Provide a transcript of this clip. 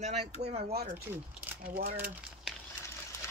Then I weigh my water too. My water.